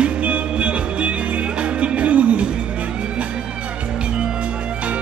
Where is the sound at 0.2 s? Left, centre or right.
Right.